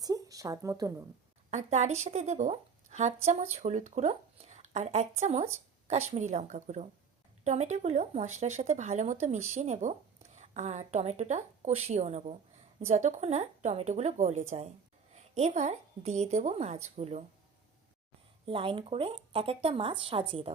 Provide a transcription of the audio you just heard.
স্বাদ মতো নুন, আর তারই সাথে দেব হাফ চামচ হলুদ গুঁড়ো আর 1 চামচ কাশ্মীরি লঙ্কা গুঁড়ো। টমেটোগুলো মশলার সাথে ভালো মতো মিশিয়ে নেব আর টমেটোটা কষিয়েও নেব যতক্ষণ না টমেটোগুলো গলে যায়। এবার দিয়ে দেব মাছগুলো। লাইন করে এক একটা মাছ সাজিয়ে দেবো।